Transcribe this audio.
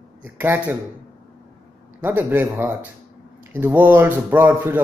A cattle, not a brave heart. In the world's broad field.